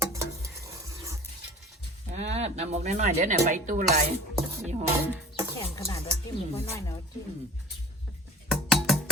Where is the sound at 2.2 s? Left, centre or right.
Right.